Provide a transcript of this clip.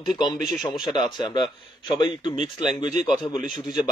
কম বেশি সমস্যাটা আছে। আমরা সবাই একটু মিক্সড ল্যাঙ্গুয়েজেই কথা বলি, শুধু যে।